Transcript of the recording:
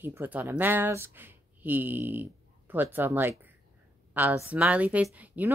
He puts on a mask. He puts on, like, a smiley face.